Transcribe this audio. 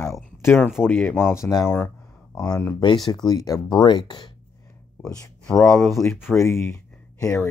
248 miles an hour on basically a brick was probably pretty hairy.